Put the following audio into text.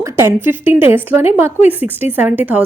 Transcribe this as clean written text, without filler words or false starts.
ఒక 10-15 డేస్లోనే మాకు ఈ 60-70,000.